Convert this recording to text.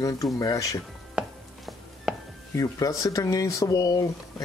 Going to mash it. You press it against the wall.